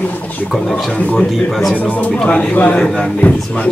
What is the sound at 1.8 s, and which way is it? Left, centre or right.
Speech, left.